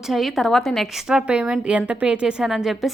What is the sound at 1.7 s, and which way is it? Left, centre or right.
Speech, right.